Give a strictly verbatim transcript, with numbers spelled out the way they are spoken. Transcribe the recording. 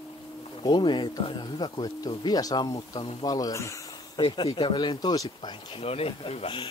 Komeita ja hyvä, kun ette ole vielä sammuttanut valoja, niin ehtii käveleen toisinpäinkin. No niin, hyvä.